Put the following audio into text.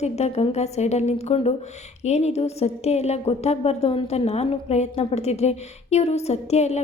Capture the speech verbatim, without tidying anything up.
ಇದ್ದ ಗಂಗಾ ಸೈಡಲ್ಲಿ ನಿಂತ್ಕೊಂಡು, ಏನಿದು ಸತ್ಯ ಎಲ್ಲ ಗೊತ್ತಾಗಬಾರ್ದು ಅಂತ ನಾನು ಪ್ರಯತ್ನ ಪಡ್ತಿದ್ರೆ ಇವರು ಸತ್ಯ ಎಲ್ಲ.